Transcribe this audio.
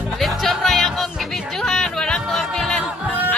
Lechon ray akong gibidyohan, wala ko apilan.